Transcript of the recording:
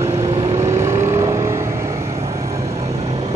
(no speech)